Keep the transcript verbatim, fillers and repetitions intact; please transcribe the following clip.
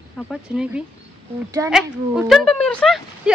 Apa jenenge kuwi? Udan, Eh, Bu. Udan, pemirsa. Ya.